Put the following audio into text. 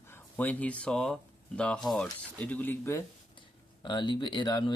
When he saw the horse, এটুকু লিখবে। লিখবে এ রানওয়ে।